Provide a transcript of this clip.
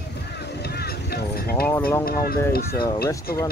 So all along out there is a restaurant.